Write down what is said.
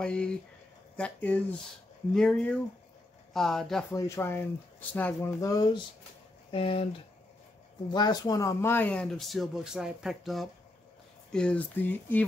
that is near you, definitely try and snag one of those. And the last one on my end of Steelbooks that I picked up is the